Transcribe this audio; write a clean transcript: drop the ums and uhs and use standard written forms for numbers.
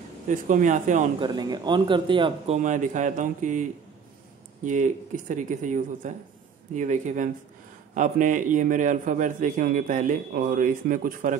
तो इसको हम यहाँ से ऑन कर लेंगे। ऑन करते ही आपको मैं दिखा देता हूँ कि ये किस तरीके से यूज़ होता है। ये देखिए फ्रेंड्स, आपने ये मेरे अल्फ़ाबेट्स देखे होंगे पहले और इसमें कुछ फ़र्क।